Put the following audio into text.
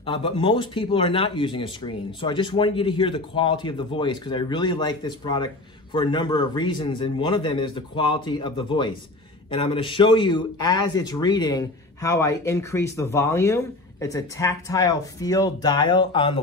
But most people are not using a screen. So I just wanted you to hear the quality of the voice because I really like this product for a number of reasons. And one of them is the quality of the voice. And I'm going to show you as it's reading how I increase the volume. It's a tactile feel dial on the